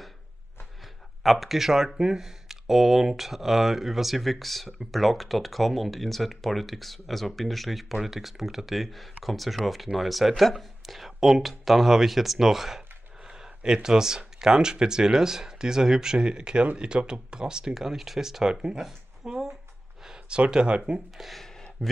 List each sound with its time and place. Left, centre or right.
1.2 s speech: centre
13.3 s a sound: centre
13.8 s speech: centre
18.9 s a sound: centre
20.1 s speech: centre
21.2 s speech: centre